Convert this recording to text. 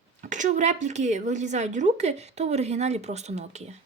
Якщо в репліки вилізають руки, то в оригіналі просто Nokia.